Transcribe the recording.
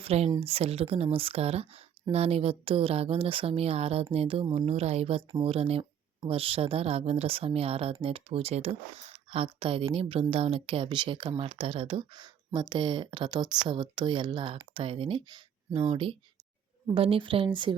Friends, ಎಲ್ರಿಗೂ ನಮಸ್ಕಾರ. ನಾನಿವತ್ತು ರಾಘವೇಂದ್ರ ಸ್ವಾಮಿಯ ಆರಾಧನೆದು 353ನೇ ವರ್ಷದ ರಾಘವೇಂದ್ರ ಸ್ವಾಮಿ ಆರಾಧನೆ ಪೂಜೆದು ಹಾಕ್ತಾಯಿದ್ದೀನಿ. ಬೃಂದಾವನಕ್ಕೆ ಅಭಿಷೇಕ ಮಾಡ್ತಾ ಇರೋದು ಮತ್ತು ರಥೋತ್ಸವದ್ದು ಎಲ್ಲ ಹಾಕ್ತಾಯಿದ್ದೀನಿ ನೋಡಿ. ಬನ್ನಿ ಫ್ರೆಂಡ್ಸ್.